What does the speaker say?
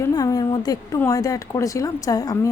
জন্য আমি এর মধ্যে একটু ময়দা অ্যাড করেছিলাম। চাই আমি।